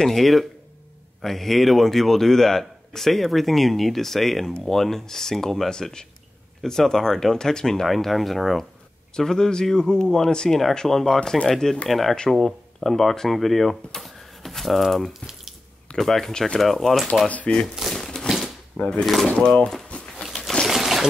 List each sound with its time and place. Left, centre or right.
0.0 s a man's voice: centre
11.1 s speech: centre
11.4 s a man's voice: centre
17.7 s crumpling: centre
18.8 s speech: centre
19.9 s a sound: left
20.2 s a sound: centre